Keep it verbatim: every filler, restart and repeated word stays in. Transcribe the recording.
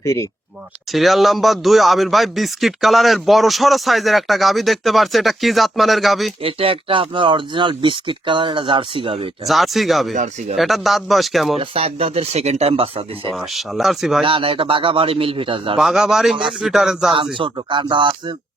Free. Serial number দুই আমির ভাই, biscuit কালারের বড় সড়ো সাইজের একটা গাভি দেখতে পাচ্ছি। এটা কি জাতমানের গাভি? এটা একটা আপনার original biscuit colour, এটা জার্সি গাবি। এটা জার্সি গাভি। জার্সি গাবি। এটার দাঁত বয়স কেমন? এটা চার দাঁতের সেকেন্ড টাইম বাচ্চা দিছে। মাশাআল্লাহ। জার্সি ভাই? না না, এটা বাঘাবাড়ি মিল্ক ভিটার জার্সি। বাঘাবাড়ি milk ভিটারের jersey. কান ছোট, কানটা আছে।